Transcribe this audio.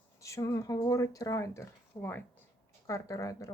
Що нам говорить Райдер Вайт? Карта Райдера.